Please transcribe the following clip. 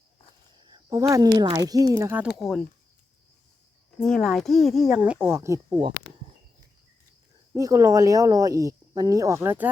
เพราะว่ามีหลายที่นะคะ ทุกคน มีหลายที่ที่ยังไม่ออกเห็ดปวก นี่ก็รอแล้วรออีก วันนี้ออกแล้วจ้า